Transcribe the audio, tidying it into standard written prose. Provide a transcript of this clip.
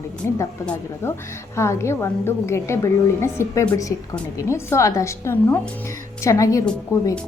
ದಪ್ಪದಾಗಿರೋದು. ಹಾಗೆ ಒಂದು ಗೆಡ್ಡೆ ಬೆಳ್ಳುಳ್ಳಿನ ಸಿಪ್ಪೆ ಬಿಡಿಸಿಟ್ಕೊಂಡಿದ್ದೀನಿ. ಸೊ ಅದಷ್ಟನ್ನು ಚೆನ್ನಾಗಿ ರುಬ್ಕೋಬೇಕು.